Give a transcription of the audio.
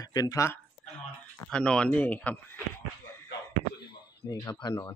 เป็นพระนอนนี่ครับ นี่ครับพระนอน